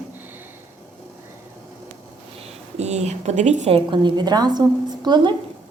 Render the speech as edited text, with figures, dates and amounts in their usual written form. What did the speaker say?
І подивіться, як вони відразу сплели.